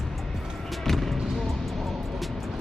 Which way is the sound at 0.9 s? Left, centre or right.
Centre.